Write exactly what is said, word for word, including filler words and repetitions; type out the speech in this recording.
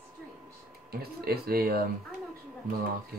It's, it's the um, malarkey.